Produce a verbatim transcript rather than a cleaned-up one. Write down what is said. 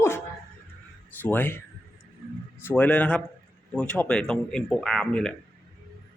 สวย สวยเลยนะครับผมชอบเลยตรงเอ็นโปอาร์มนี่แหละ